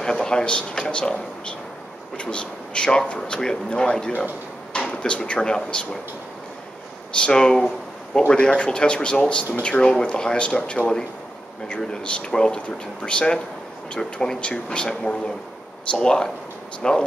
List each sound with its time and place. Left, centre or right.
0.0 s speech: centre
7.2 s speech: centre
11.8 s speech: centre